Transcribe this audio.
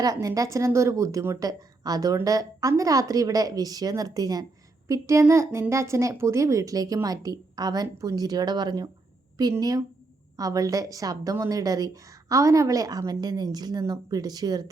നിന്റെ അച്ഛനെന്തോ ഒരു ബുദ്ധിമുട്ട്, അതുകൊണ്ട് അന്ന് രാത്രി ഇവിടെ വിഷയം നിർത്തി ഞാൻ. പിറ്റേന്ന് നിന്റെ അച്ഛനെ പുതിയ വീട്ടിലേക്ക് മാറ്റി. അവൻ പുഞ്ചിരിയോടെ പറഞ്ഞു. പിന്നെയോ? അവളുടെ ശബ്ദമൊന്നിടറി. അവൻ അവളെ അവന്റെ നെഞ്ചിൽ നിന്നും പിടിച്ചുയർത്തി.